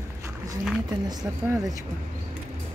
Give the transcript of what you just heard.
Жанета нашла палочку.